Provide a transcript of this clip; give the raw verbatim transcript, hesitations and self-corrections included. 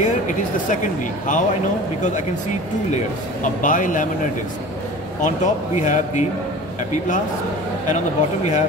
Here it is the second week. How I know? Because I can see two layers, a bilaminar disc. On top we have the epiblast, and on the bottom we have